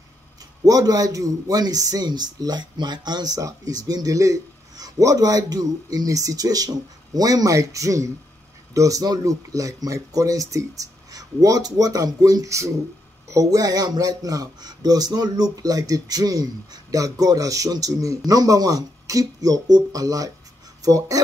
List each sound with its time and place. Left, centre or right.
0.7 s speech: right